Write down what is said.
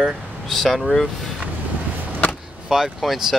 Sunroof, 5.7.